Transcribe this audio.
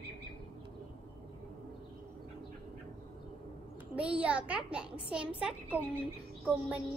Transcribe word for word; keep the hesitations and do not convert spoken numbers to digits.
Bây giờ các bạn xem sách cùng cùng mình.